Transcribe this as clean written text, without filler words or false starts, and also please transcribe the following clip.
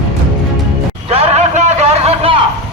जाहीर सूचना, जाहीर सूचना.